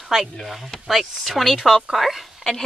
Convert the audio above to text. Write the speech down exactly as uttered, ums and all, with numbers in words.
Like, Yeah. like twenty twelve car. And